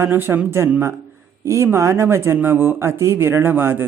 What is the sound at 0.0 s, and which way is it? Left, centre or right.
Speech, right.